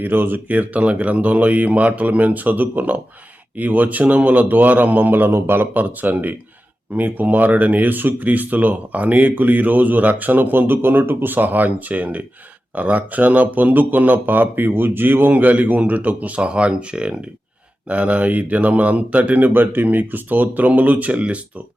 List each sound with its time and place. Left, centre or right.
0.0 s speech: right